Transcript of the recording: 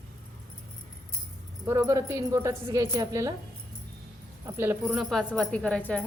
बरोबर 3 बोटाचीच घ्यायची आपल्याला. आपल्याला पूर्ण 5 वाती करायच्या आहे.